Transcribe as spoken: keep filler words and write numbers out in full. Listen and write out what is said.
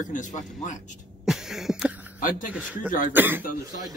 It's fucking latched. I'd take a screwdriver and get the other side.